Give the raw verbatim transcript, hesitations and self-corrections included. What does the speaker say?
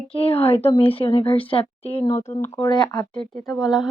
কে হয়তো miss universe অ্যাপটি নতুন করে আপডেট দিতে বলা।